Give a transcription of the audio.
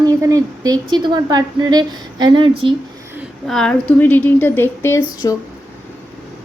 আমি এখানে দেখছি তোমার পার্টনারের এনার্জি, আর তুমি রিডিংটা দেখতে এসছো।